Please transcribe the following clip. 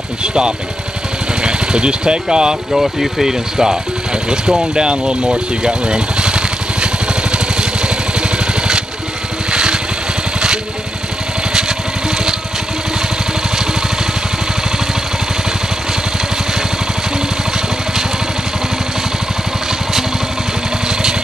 And stopping. Okay. So just take off, go a few feet and stop. Okay. Let's go on down a little more so you got room.